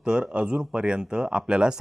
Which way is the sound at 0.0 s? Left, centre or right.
Centre.